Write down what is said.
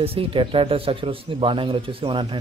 వచ్చేసి tetrahedral structure వస్తుంది. Bond angle వచ్చేసి 109.